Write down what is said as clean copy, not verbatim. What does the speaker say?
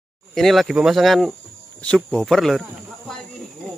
Ini lagi pemasangan subwoofer, lur.